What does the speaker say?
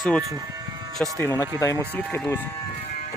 Всю цю частину накидаємо сітки, друзі.